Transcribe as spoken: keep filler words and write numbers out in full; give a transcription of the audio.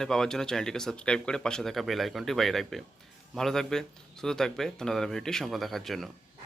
পাওয়ার জন্য চ্যানেলটিকে সাবস্ক্রাইব করে পাশে থাকা বেল আইকনটি বাজিয়ে রাখবে। ভালো থাকবে, সুস্থ থাকবে। ধন্যবাদ ভিডিওটি সম্পূর্ণ দেখার জন্য।